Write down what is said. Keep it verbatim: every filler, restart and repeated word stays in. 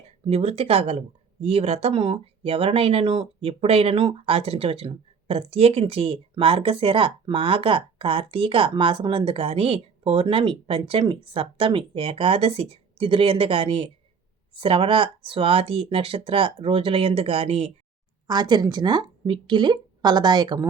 నివృత్తి కాగలవు. ఈ వ్రతము ఎవరినైనను ఎప్పుడైనను ఆచరించవచ్చును. ప్రత్యేకించి మార్గశిర, మాఘ, కార్తీక మాసములందు కానీ, పౌర్ణమి, పంచమి, సప్తమి, ఏకాదశి తిథులయందు కానీ, శ్రవణ స్వాతి నక్షత్ర రోజులయందు కానీ ఆచరించిన మిక్కిలి ఫలదాయకము.